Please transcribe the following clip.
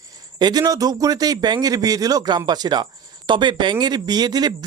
এদিনও ধূপগুড়িতেই ব্যাঙের বিয়ে দিল গ্রামবাসীরা। তবে ব্যাঙের বিয়ে দিলে।